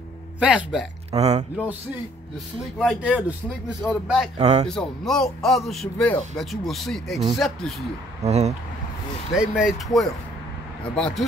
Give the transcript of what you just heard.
Fastback. You don't see the sleek right there, the sleekness of the back. It's on no other Chevelle that you will see except this year. They made 12. About this.